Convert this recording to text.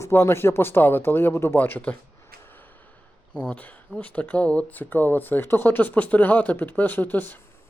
В планах є поставити, але я буду бачити. От. Ось така от цікава це. Хто хоче спостерігати, підписуйтесь.